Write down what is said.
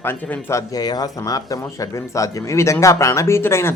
పంచవింశాధ్యాయ సమాప్తము. షడ్వింశాధ్యాయం. ఈ విధంగా ప్రాణభీతుడైన